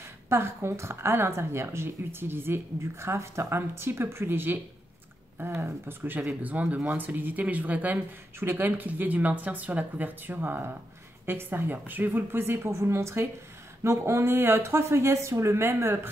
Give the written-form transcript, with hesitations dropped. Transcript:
Par contre, à l'intérieur, j'ai utilisé du kraft un petit peu plus léger parce que j'avais besoin de moins de solidité, mais je voulais quand même qu'il y ait du maintien sur la couverture extérieure. Je vais vous le poser pour vous le montrer. Donc, on est trois feuillets sur le même.